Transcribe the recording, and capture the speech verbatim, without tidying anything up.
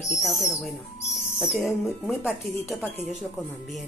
Quitado, pero bueno, lo tengo muy, muy partidito para que ellos lo coman bien.